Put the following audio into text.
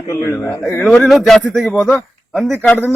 ಇಳುವರಿನೂ ಜಾಸ್ತಿ ತೆಗಿಬಹುದು. ಹಂದಿ ಕಾಟದಿಂದ.